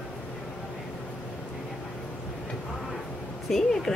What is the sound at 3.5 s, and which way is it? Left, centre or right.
Speech, centre.